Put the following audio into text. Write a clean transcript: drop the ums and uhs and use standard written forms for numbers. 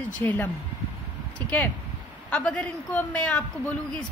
झेलम, ठीक है। अब अगर इनको मैं आपको बोलूँगी।